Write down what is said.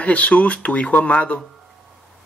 Jesús, tu Hijo amado.